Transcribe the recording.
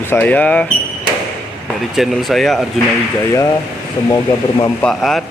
Saya dari channel saya Arjuna Wijaya, semoga bermanfaat.